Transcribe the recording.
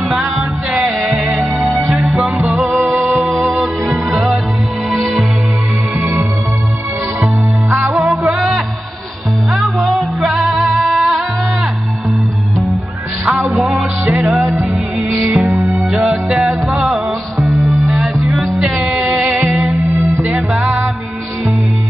Mountain should crumble to the sea. I won't cry, I won't cry, I won't shed a tear, just as long as you stand, stand by me.